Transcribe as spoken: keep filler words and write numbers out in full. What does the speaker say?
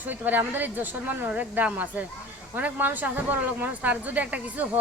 হইতে পারে, আমাদের ইজ্জত সম্মানের অনেক দাম আছে। অনেক মানুষ আছে বড় লোক মানুষ, তার যদি একটা কিছু হয়।